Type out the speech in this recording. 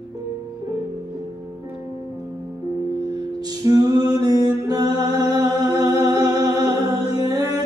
주는 나의.